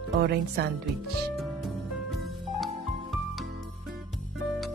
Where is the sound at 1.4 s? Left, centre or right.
Centre.